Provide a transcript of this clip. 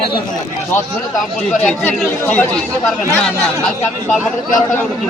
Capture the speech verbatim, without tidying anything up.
দশ জনের দাম বলতে পারে, একজনের সবাই কিনতে পারবে না। কালকে আমি পালমার্কেটে তেরোটা গরু।